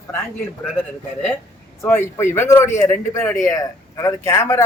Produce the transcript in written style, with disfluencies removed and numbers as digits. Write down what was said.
Franklin brother இருக்காரு. So இப்போ இவங்களுடைய ரெண்டு பேருடைய, அதாவது கேமரா.